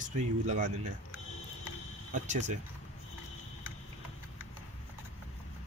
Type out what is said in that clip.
इस पर यू लगा देना है अच्छे से।